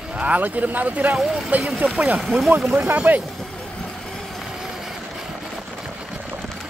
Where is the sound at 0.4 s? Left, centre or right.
Right.